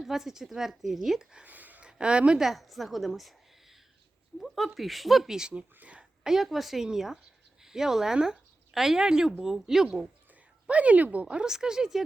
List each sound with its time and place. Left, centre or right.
0.0 s speech: centre
1.5 s a sound: right
1.9 s a woman's voice: centre
2.4 s a woman's voice: centre; by 6.1 s right
6.2 s speech: centre
10.7 s speech: right